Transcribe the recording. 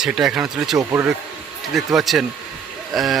সেটা এখানে তুলেছি। ওপরে দেখতে পাচ্ছেন।